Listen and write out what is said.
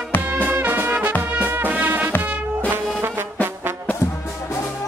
(no speech)